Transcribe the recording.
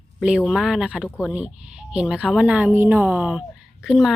เร็วมากนะคะ ทุกคนนี่เห็นไหมคะว่านางมีหน่อขึ้นมา